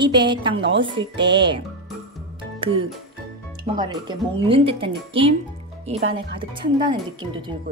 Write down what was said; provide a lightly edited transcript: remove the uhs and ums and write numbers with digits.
입에 딱 넣었을 때 그 뭔가를 이렇게 먹는 듯한 느낌? 입안에 가득 찬다는 느낌도 들고요.